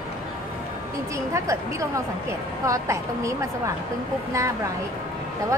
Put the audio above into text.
จริงๆ ถ้าเกิดพี่ลองสังเกต พอแตะตรงนี้มันสว่างปึ้งปุ๊บหน้า bright แต่ว่า